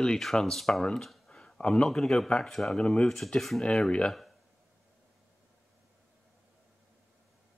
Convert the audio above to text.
Really transparent. I'm not going to go back to it. I'm going to move to a different area.